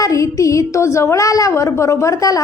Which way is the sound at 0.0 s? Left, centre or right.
Left.